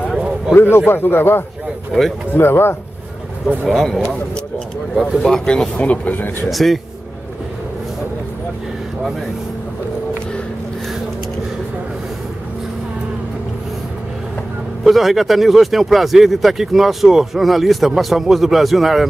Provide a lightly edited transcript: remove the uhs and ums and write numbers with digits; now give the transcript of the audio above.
Por isso não faz, não gravar? Oi? Vamos gravar? Vamos, vamos. Bota o barco aí no fundo pra gente. Sim. Pois é, o Regata News hoje tem o prazer de estar aqui com o nosso jornalista mais famoso do Brasil na área.